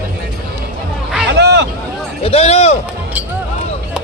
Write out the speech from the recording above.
Hello.